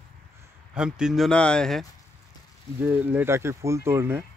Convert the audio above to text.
हम तीन जना आए हैं जे लेटा के फूल तोड़ने।